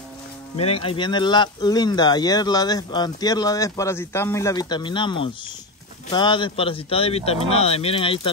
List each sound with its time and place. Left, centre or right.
0.6 s speech: centre